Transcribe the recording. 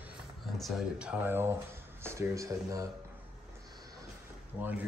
Inside of tile, stairs heading up. Laundry.